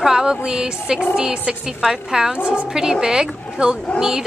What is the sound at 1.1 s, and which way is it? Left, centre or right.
Speech, centre.